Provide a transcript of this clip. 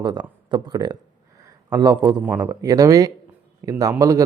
அவ்வளோதான், தப்பு கிடையாது. அல்லாஹ் போதுமானவன். எனவே இந்த அமல்கள்.